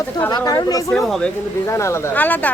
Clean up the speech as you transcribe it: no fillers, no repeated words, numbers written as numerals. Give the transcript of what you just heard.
কারণ এগুলো সেম হবে কিন্তু ডিজাইন আলাদা। আলাদা।